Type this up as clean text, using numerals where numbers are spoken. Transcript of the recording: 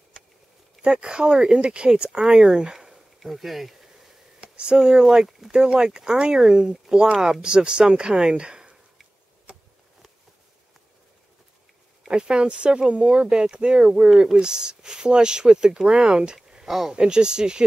That color indicates iron. Okay. So they're like iron blobs of some kind. I found several more back there where it was flush with the ground. Oh. And just you